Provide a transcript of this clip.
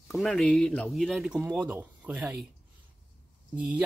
咁咧，你留意咧呢個 model，佢係21。